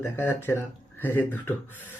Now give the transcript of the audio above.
দেখা যাচ্ছে না, এই দুটো।